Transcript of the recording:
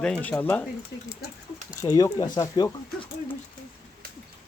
İnşallah şey yok, yasak yok.